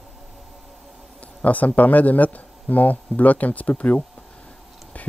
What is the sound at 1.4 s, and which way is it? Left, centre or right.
Speech, left.